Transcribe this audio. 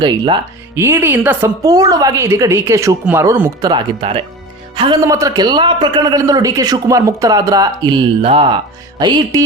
ಇಲ್ಲ. ಇಡಿಯಿಂದ ಸಂಪೂರ್ಣವಾಗಿ ಇದೀಗ ಡಿ.ಕೆ. ಶಿವಕುಮಾರ್ ಅವರು ಮುಕ್ತರಾಗಿದ್ದಾರೆ. ಹಾಗಂದ ಮಾತ್ರಕ್ಕೆ ಎಲ್ಲಾ ಪ್ರಕರಣಗಳಿಂದಲೂ ಡಿ.ಕೆ. ಶಿವಕುಮಾರ್ ಮುಕ್ತರಾದ್ರ? ಇಲ್ಲ. IT.